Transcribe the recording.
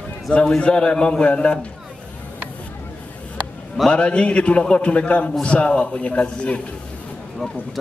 Za Wizara ya Mambo ya Ndani, mara nyingi tunakuwa tumekaa mguu sawa kwenye kazi zetu.